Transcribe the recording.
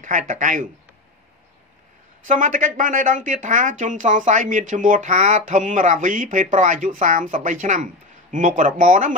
ខេត្តតាកែវ។ សមត្ថកិច្ចបានឲ្យដឹងទៀតថា ជនសង្ស័យមានឈ្មោះថាធឹមរាវី ភេទប្រុស អាយុ33ឆ្នាំ មុខរបរណា។